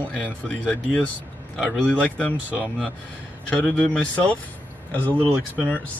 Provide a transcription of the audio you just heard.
And for these ideas. I really like them, so I'm gonna try to do it myself as a little experiment.